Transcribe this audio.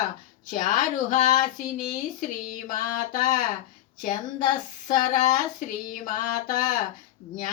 చారుహాసిని Srimata ఛందస్సర Srimata.